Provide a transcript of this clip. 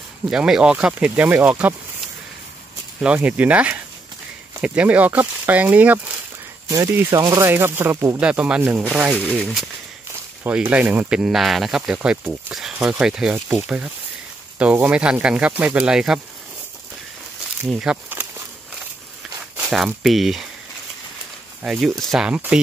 ยังไม่ออกครับ เห็ดยังไม่ออกครับ รอเห็ดอยู่นะ เห็ดยังไม่ออกครับ แปลงนี้ครับ เนื้อที่ 2 ไร่ครับ เราปลูกได้ประมาณ 1 ไร่เอง พออีกไร่หนึ่งมันเป็นนานะครับ เดี๋ยวค่อยปลูก ค่อยๆทยอยปลูกไปครับ โตก็ไม่ทันกันครับ ไม่เป็นไรครับ นี่ครับ 3 ปี อายุ 3 ปี